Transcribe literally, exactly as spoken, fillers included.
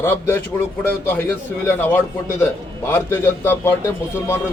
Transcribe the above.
Arab ದೇಶಗಳು ಕೂಡ ಇವತ್ತು highest civilian award ಕೊಟ್ಟಿದೆ. ಭಾರತೀಯ ಜನತಾ ಪಾರ್ಟಿ ಮುಸಲ್ಮಾನರ.